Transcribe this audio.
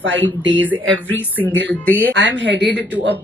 5 days every single day. I'm headed to a